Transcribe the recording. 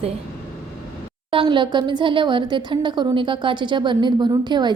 चांगलं कमी झाल्यावर ते थंड करून एका काचेच्या बरणीत भरून ठेवायचं.